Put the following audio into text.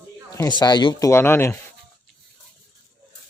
ให้สายยุบตัวเนาะเนี่ย